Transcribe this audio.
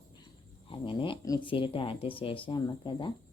അങ്ങനെ മിക്സിയിലിട്ട് ആട്ടിയ ശേഷം നമുക്കതാ.